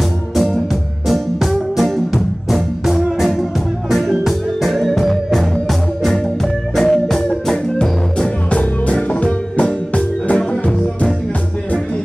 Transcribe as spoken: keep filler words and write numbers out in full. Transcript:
You know, I know we have some, I know we have some singers here, please.